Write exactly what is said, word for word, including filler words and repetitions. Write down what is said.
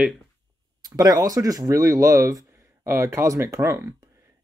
But I also just really love uh, Cosmic Chrome.